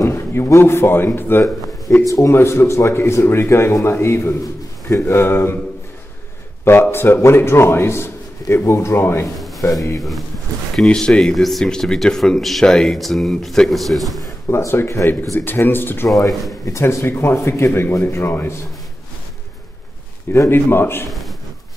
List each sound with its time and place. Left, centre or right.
0.0 s a man's voice: left
6.6 s a man's voice: left
10.8 s speech: centre
14.5 s a man's voice: left
16.6 s a man's voice: left
20.3 s a man's voice: left
21.1 s a sound: centre